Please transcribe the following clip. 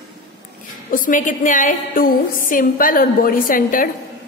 उसमें कितने आए? 2, सिंपल और बॉडी सेंटर्ड।